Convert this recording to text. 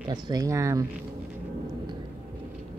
จัดสวยงาม